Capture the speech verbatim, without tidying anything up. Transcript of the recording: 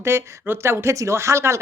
রোদটা উঠেছিল হালকা হালকা।